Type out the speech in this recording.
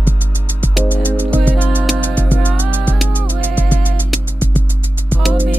And when I run away, hold me.